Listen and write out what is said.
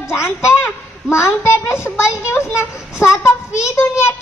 जानते हैं mount Everest बल्कि उसने सातों फी दुनिया।